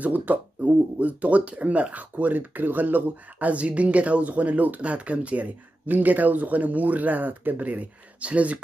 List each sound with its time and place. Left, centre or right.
0.0 s speech: right